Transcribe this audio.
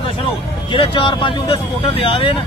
प्रदर्शन होग। जेह्ड़े चार पंज उं'दे सपोर्टर देआ दे न।